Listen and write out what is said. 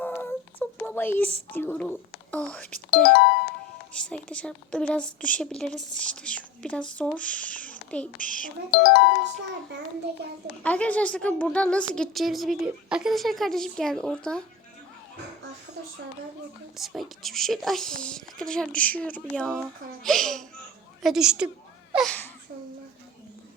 Zıplamayı istiyorum. Oh, bitti. İşte arkadaşlar, burada biraz düşebiliriz. İşte şu biraz zor değilmiş. Evet arkadaşlar, ben de geldim. Arkadaşlar, sakın buradan nasıl geçeceğimizi bilmiyorum. Arkadaşlar, kardeşim geldi orada. Arkadaşlar, ben de Nasıl ben geçeyim şöyle. Ay arkadaşlar, düşüyorum ya. Karakter. Ben düştüm. Şunlar.